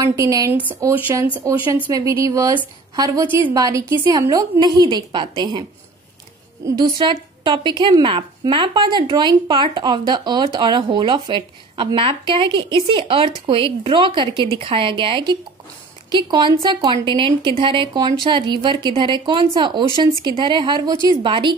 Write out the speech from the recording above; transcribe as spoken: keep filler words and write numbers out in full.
Continents, oceans, oceans में भी reverse, हर वो चीज बारीकी से हम लोग नहीं देख पाते हैं। दूसरा टॉपिक है map. Map are the drawing part of the earth or a whole of it. अब मैप क्या है कि इसी अर्थ को एक ड्रॉ करके दिखाया गया है कि कि कौन सा कॉन्टिनेंट किधर है, कौन सा रिवर किधर है, कौन सा ओशंस किधर है, हर वो चीज बारीक।